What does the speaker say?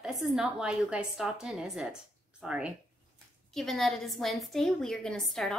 This is not why you guys stopped in, is it? Sorry. Given that it is Wednesday, we are going to start